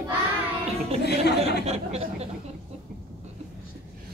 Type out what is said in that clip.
Bye.